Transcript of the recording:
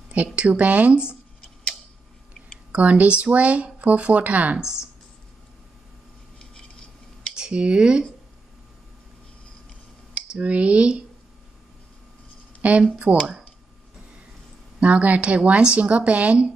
Take 2 bands, go on this way for 4 times. 2, 3, and 4. Now I'm going to take one single band.